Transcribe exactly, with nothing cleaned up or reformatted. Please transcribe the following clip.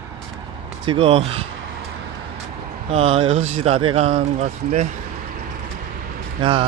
지금 아, 여섯 시 다 돼가는 것 같은데, 야.